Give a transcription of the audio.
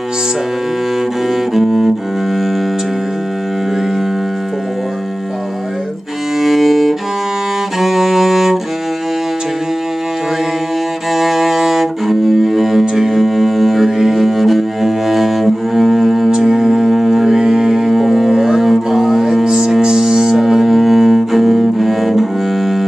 7, 2, 3, 4, 5, 2, 3, 2, 3, 2, 3, 4, 5, 6, 7.